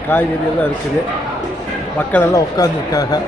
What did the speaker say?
காய்கறி எல்லாம் இருக்குது. மக்கள் எல்லாம் உட்காந்துருக்காங்க.